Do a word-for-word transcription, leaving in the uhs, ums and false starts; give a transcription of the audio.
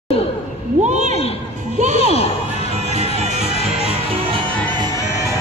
One, go!